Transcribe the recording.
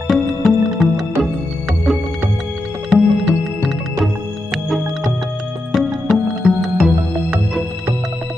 (no speech)